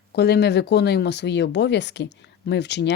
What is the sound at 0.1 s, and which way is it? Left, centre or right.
Speech, left.